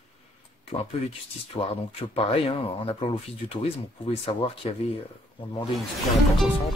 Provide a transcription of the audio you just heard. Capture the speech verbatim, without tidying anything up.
qui ont un peu vécu cette histoire. Donc pareil, hein, en appelant l'office du tourisme, on pouvait savoir qu'il y avait, on demandait une spire à quatre cents.